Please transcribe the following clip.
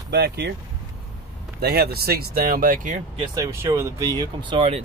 Back here, they have the seats down back here. Guess they were showing the vehicle. I'm sorry I didn't.